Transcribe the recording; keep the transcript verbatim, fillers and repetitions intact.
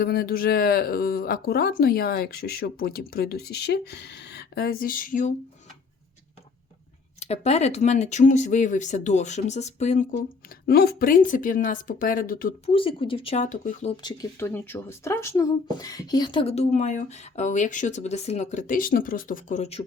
Вони дуже е, акуратно, я, якщо що, потім пройдусь іще е, зішью. Перед в мене чомусь виявився довшим за спинку. Ну, в принципі, в нас попереду тут пузик у дівчаток і хлопчиків, то нічого страшного, я так думаю. Якщо це буде сильно критично, просто вкорочу.